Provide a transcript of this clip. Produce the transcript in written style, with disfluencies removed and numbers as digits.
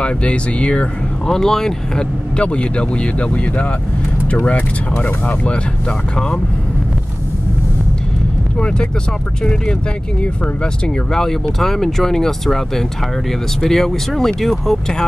Days a year online at www.directautooutlet.com. I want to take this opportunity in thanking you for investing your valuable time and joining us throughout the entirety of this video. We certainly do hope to have